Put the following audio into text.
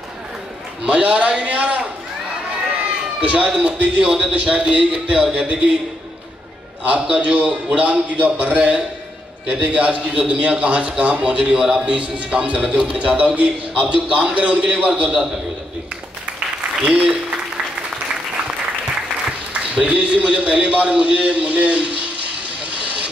मजा आ रहा कि नहीं आ रहा? तो शायद मोदी जी होते तो शायद यही कहते और कहते कि आपका जो उड़ान की जो आप भर रहे हैं, कहते कि आज की जो दुनिया कहाँ से कहाँ पहुँच रही है और आप भी इस काम से लगे हो। मैं चाहता हूँ कि आप जो काम करें उनके लिए एक बार जोरदार ताली हो जाती है। ये ब्रजेश जी मुझे पहली बार मुझे।